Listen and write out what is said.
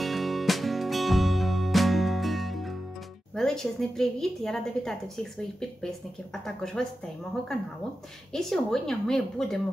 Величезний привіт! Я рада вітати всіх своїх підписників, а також гостей мого каналу. І сьогодні ми будемо